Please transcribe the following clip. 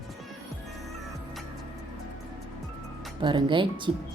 பாருங்கள்.